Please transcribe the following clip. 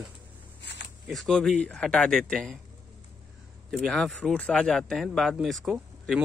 इसको भी हटा देते हैं। जब यहाँ फ्रूट्स आ जाते हैं बाद में इसको रिमूव।